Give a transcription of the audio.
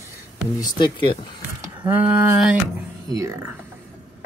And you stick it right here.